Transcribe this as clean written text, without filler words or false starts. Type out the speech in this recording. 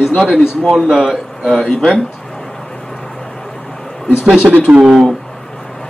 It's not any small event, especially to